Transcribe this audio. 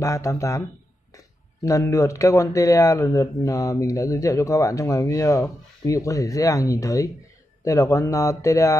388. Lần lượt các con TDA lần lượt mình đã giới thiệu cho các bạn trong ngày video, quý vị có thể dễ dàng nhìn thấy. Đây là con TDA.